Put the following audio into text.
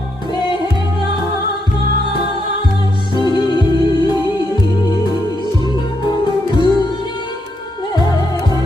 아가씨 그리움에.